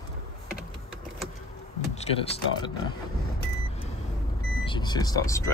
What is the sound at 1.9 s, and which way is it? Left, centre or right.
Speech, left.